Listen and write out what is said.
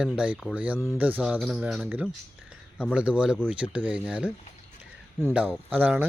ഉണ്ടായിക്കോളും. എന്ത് സാധനം വേണമെങ്കിലും നമ്മളിതുപോലെ കുഴിച്ചിട്ട് കഴിഞ്ഞാൽ ഉണ്ടാവും. അതാണ്.